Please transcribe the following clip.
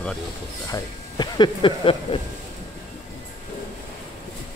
がりを取って、はい。